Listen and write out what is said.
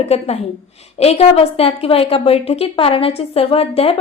हरकत नाही. एका बसण्यात किंवा एका बैठकीत पारायणाचे सर्व अध्याय.